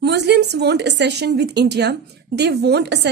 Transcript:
Muslims want accession with India. They want